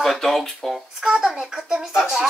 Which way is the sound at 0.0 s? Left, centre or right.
Centre.